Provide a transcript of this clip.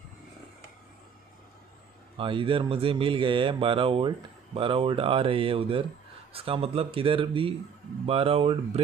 हाँ, इधर मुझे मिल गए हैं 12 वोल्ट, 12 वोल्ट आ रही है उधर। इसका मतलब किधर भी 12 वोल्ट।